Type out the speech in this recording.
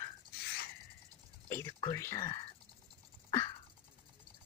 இதுக்குள்ள.